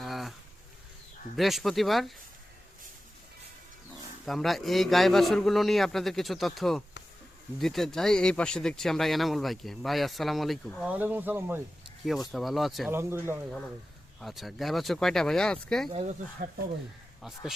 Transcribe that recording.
বৃহস্পতিবার। তো আমরা এই গায়ে বাছুরগুলো নিয়ে আপনাদের কিছু তথ্য দিতে চাই। এই পাশে দেখছি আমরা এনামুল ভাইকে। ভাই, আসসালামু আলাইকুম। ওয়ালাইকুম সালাম ভাই। কি অবস্থা, ভালো আছেন? আলহামদুলিল্লাহ ভাই, ভালো ভাই। আচ্ছা, গায়ে বাছুর কয়টা ভাইয়া আজকে? গাই বছর 7টা ভাই। আজকে।